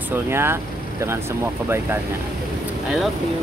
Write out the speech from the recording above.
Rasulnya dengan semua kebaikannya. I love you.